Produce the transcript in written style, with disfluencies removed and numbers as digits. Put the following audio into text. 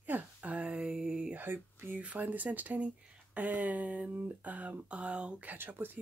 Yeah, I hope you find this entertaining, and I'll catch up with you.